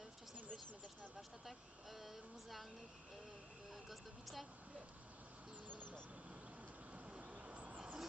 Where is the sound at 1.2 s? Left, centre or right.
Centre.